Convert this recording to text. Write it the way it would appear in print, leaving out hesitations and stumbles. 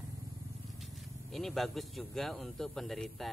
Ini bagus juga untuk penderita